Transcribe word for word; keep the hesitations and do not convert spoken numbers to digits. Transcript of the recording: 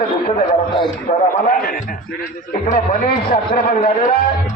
दिसत सर आम्हाला. इकडे मनीष आक्रमक झालेला आहे.